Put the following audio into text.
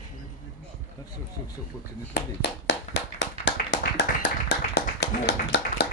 Та все, все, все, хлопці, не паліть.